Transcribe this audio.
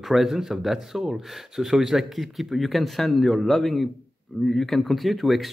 Presence of that soul. So it's like keep you can send your loving, you can continue to